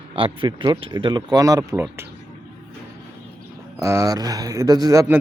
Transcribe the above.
8 fit road, এটা হলো corner plot. আর এটা যদি আপনি